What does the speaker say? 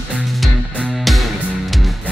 (no speech)